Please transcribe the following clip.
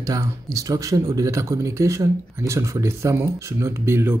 Data instruction or the data communication, and this one for the thermal should not be low.